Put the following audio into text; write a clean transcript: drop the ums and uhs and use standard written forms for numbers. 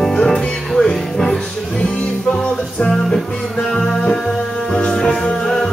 The meek way, patiently for the time to be nigh.